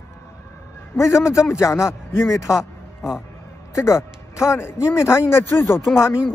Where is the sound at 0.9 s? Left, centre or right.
Left.